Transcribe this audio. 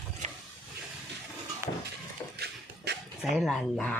ใส่หลาย